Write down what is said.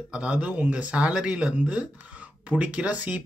அதாவது உங்கள் சேலரியிலேருந்து பிடிக்கிற.